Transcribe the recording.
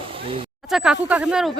আচ্ছা, কাকু কাকিমার।